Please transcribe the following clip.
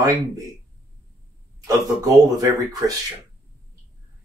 Me of the goal of every Christian.